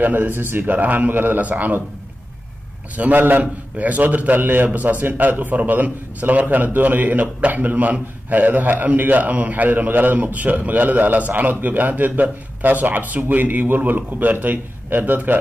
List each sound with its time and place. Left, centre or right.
0.0 s a man's voice: right
3.0 s a man's voice: right